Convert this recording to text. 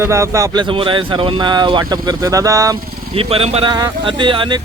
दादा आता आपल्या समोर आहे, सर्वांना वाटप करतोय. दादा, ही परंपरा अति अनेक.